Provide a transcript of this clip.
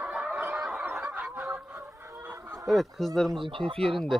Evet, kızlarımızın keyfi yerinde.